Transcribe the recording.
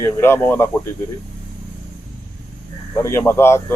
ವಿರಾಮವನ್ನ ಕೊಟ್ಟಿದ್ದೀರಿ. ನನಗೆ ಮತ ಹಾಕ್ದ.